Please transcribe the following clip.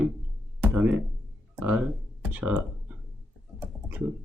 그 다음에 R chart.